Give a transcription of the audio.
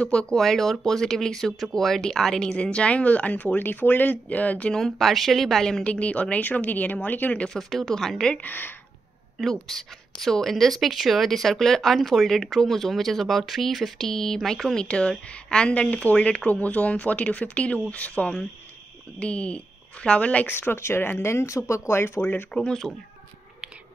Supercoiled or positively supercoiled, the RNase enzyme will unfold the folded genome partially by limiting the organization of the DNA molecule into 50 to 100 loops. So in this picture, the circular unfolded chromosome, which is about 350 micrometer, and then the folded chromosome 40 to 50 loops form the flower-like structure, and then supercoiled folded chromosome.